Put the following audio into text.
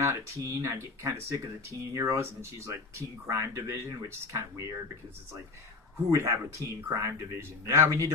Not a teen. I get kind of sick of the teen heroes, and she's like teen crime division, which is kind of weird because it's like, who would have a teen crime division? Yeah, we need to